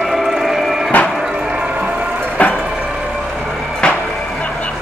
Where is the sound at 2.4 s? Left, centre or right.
Left.